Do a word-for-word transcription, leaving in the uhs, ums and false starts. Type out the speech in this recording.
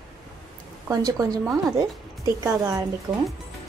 கொஞ்சம் கொஞ்சமாக அது திக்காக ஆரம்பிக்கும்.